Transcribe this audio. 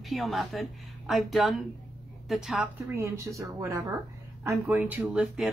Peel method. I've done the top 3 inches or whatever. I'm going to lift that